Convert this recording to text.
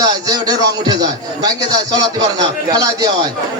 যে ওটা রং উঠে যায়, ব্যাংকে যায়, চলাতে পারে না, ফেলাই দেওয়া হয়।